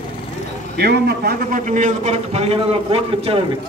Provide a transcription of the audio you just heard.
ఏమన్నా పాతపట్నం నియోజకవర్గం 1500 కోట్లు ఇచ్చారండి.